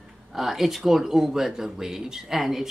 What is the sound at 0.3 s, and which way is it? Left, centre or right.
Speech, centre.